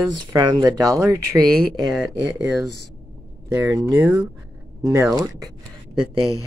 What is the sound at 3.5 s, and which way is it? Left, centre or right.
Speech, centre.